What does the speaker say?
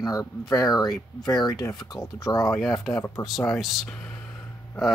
are very, very difficult to draw. You have to have a precise